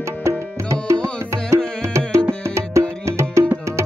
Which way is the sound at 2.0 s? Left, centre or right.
Right.